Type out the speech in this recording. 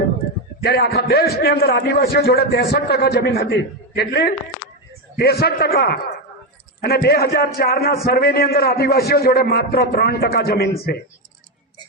ત્યારે આખા દેશની અંદર આદિવાસીઓ જોડે 63% જમીન હતી. કેટલી? 63%. અને 2004ના સર્વેની અંદર આદિવાસીઓ જોડે માત્ર 3% જમીન છે.